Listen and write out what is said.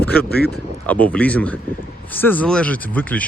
В кредит або в лізинг. Все залежить виключно.